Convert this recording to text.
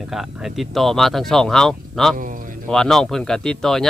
ก็ให้ติดต่อมาทางช่องเฮาเนาะ โดย เพราะว่าน้องเพิ่นก็ติดต่อย